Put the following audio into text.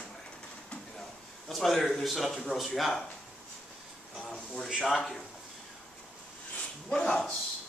Way. You know, that's why they're set up to gross you out or to shock you. What else?